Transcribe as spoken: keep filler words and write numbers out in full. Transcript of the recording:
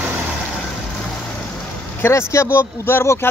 Kraska bo'lib, udar bo'lib.